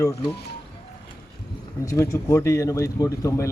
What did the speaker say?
రోడ్లు ఇంచుమించు 1,80 కోటి 90.